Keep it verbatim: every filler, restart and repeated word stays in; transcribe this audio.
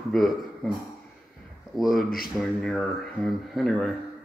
Bit and ledge thing there. And anyway.